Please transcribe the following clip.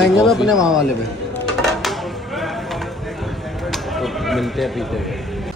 आएंगे अपने वहाँ वाले पे, तो मिलते हैं पीते हुए।